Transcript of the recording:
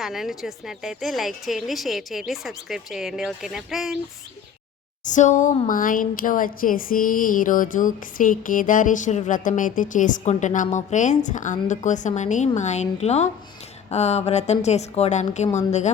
ఛానల్ని చూసినట్టయితే లైక్ చేయండి, షేర్ చేయండి, సబ్స్క్రైబ్ చేయండి. ఓకేనా ఫ్రెండ్స్? సో మా ఇంట్లో వచ్చేసి ఈరోజు శ్రీ కేదారేశ్వర వ్రతం అయితే చేసుకుంటున్నాము ఫ్రెండ్స్. అందుకోసమని మా ఇంట్లో వ్రతం చేసుకోవడానికి ముందుగా.